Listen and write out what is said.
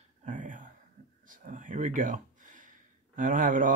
All right, so here we go. I don't have it all.